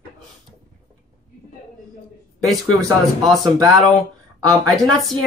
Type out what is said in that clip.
Basically, we saw this awesome battle. I did not see